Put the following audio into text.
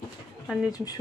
Anneciğim.